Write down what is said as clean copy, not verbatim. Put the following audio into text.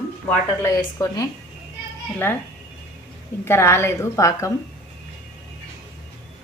వాటర్లో వేసుకొని ఇలా ఇంకా రాలేదు పాకం.